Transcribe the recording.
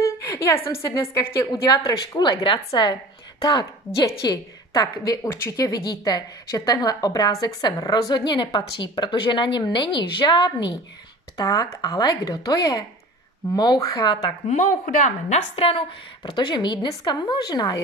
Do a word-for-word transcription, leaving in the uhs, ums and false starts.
Já jsem si dneska chtěl udělat trošku legrace. Tak, děti, tak vy určitě vidíte, že tenhle obrázek sem rozhodně nepatří, protože na něm není žádný pták, ale kdo to je? Moucha, tak mouchu dáme na stranu, protože my dneska možná.